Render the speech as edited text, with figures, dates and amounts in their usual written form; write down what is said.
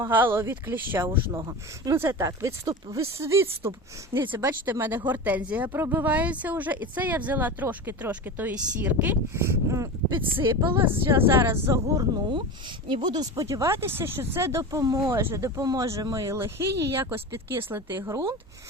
Допомагало від кліща ушного. Ну, це так, відступ, відступ. Дивіться, бачите, в мене гортензія пробивається вже. І це я взяла трошки-трошки тої сірки, підсипала, я зараз загорну і буду сподіватися, що це допоможе. Допоможе моїй лохині якось підкислити ґрунт.